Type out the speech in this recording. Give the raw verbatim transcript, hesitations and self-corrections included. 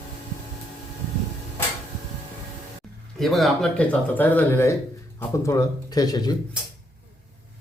हे बघा, आपला ठेचा आता तयार झालेला आहे. आपण थोडं ठेच्याची.